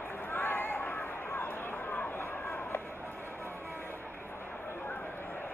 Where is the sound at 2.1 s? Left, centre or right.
Left.